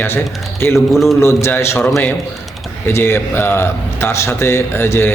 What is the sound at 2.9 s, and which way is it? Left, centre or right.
A man's voice, left.